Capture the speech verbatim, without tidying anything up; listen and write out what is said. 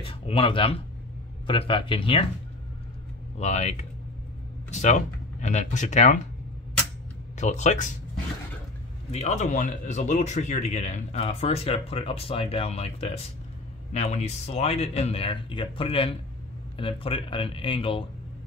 One of them, put it back in here, like so, and then push it down till it clicks. The other one is a little trickier to get in. Uh, first, you gotta put it upside down like this. Now, when you slide it in there, you gotta put it in and then put it at an angle.